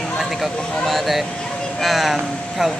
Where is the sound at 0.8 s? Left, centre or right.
Centre.